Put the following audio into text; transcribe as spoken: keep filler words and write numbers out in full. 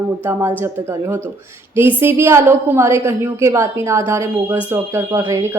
મુદ્દામાલ જપ્ત કર્યો હતો. ડીસીપી આલોક કુમારે કહ્યું કે બાતમીના આધારે બોગસ ડોક્ટર પર રેડ.